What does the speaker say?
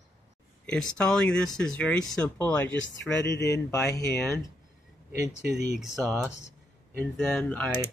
Installing this is very simple. I just thread it in by hand into the exhaust, and then I